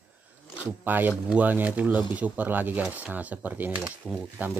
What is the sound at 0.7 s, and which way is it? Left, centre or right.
Speech, right.